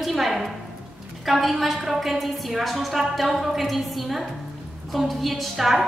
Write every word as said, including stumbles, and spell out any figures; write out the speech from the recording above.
E meio. Ficar um bocadinho mais crocante em cima. Eu acho que não está tão crocante em cima como devia de estar.